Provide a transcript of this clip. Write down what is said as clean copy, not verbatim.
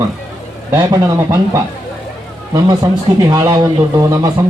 ದಯಪಂಡ ನಮ್ಮ ಪನ್ಪ ನಮ್ಮ ಸಂಸ್ಕೃತಿ ಹಾಳ ಒಂದುಂಡು ನಮ್ಮ.